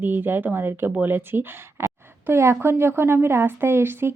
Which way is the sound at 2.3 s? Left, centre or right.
Right.